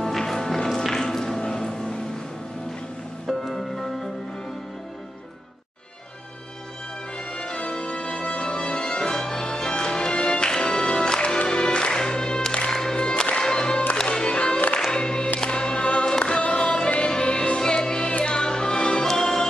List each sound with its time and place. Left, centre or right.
0.0 s music: centre
3.3 s music: centre
7.3 s music: left
19.0 s music: centre